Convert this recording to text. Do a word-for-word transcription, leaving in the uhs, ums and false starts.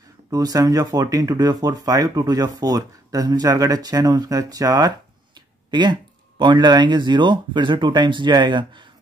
To seven जा fourteen, to to जा four five, to to जा फोर, दस में चार काटा छः, नौ का चार, ठीक है। पॉइंट लगाएंगे जीरो, फिर से टू टाइम्स जाएगा।